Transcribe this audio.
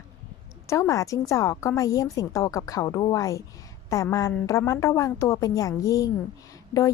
เจ้าหมาจิ้งจอกก็มาเยี่ยมสิงโตกับเขาด้วย แต่มันระมัดระวังตัวเป็นอย่างยิ่ง โดย